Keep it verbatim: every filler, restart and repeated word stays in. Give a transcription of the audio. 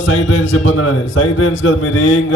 Side drains ఇబ్బంది అని. Side drains కదా, మీరు ఏం.